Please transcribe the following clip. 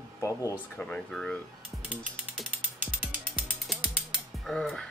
Bubbles coming through it.